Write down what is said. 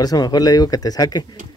Por eso mejor le digo que te saque.